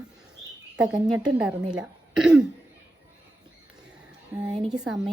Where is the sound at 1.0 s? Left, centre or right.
Centre.